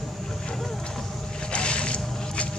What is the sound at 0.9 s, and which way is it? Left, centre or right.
Boat, centre.